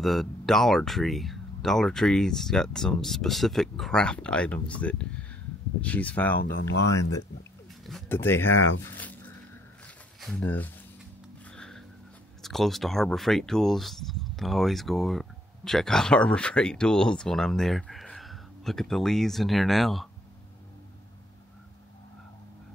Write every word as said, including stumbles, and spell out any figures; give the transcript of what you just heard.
The Dollar Tree. Dollar Tree's got some specific craft items that she's found online that that they have. And uh, it's close to Harbor Freight Tools. I always go check out Harbor Freight Tools when I'm there. Look at the leaves in here now.